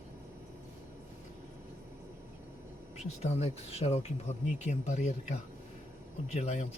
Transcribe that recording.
Przystanek z szerokim chodnikiem, barierka oddzielająca.